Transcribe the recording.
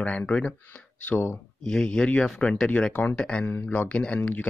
Android. So here you have to enter your account and log in, and you